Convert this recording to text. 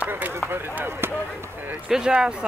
Good job, son.